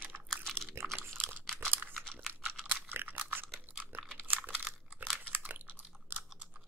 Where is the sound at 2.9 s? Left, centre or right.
Right.